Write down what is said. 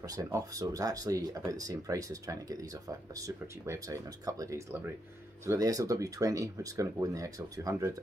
off, so it was actually about the same price as trying to get these off a super cheap website, and it was a couple of days delivery. So we've got the SLW20, which is going to go in the XL200,